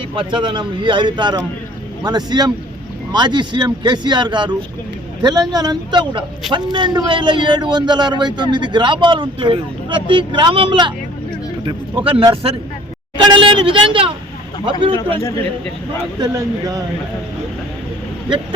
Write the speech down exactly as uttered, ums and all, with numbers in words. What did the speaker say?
ఈ పచ్చదనం, ఈ హరితహారం మన సీఎం, మాజీ సీఎం కేసీఆర్ గారు తెలంగాణ అంతా కూడా పన్నెండు వేల ఏడు వందల అరవై తొమ్మిది గ్రామాలు ఉంటే ప్రతి గ్రామంలో ఒక నర్సరీ, ఎక్కడ లేని విధంగా అభివృద్ధి అంటే మన తెలంగాణ. ఎక్కడ.